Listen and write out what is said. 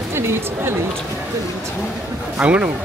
Delete, delete, delete. I'm going to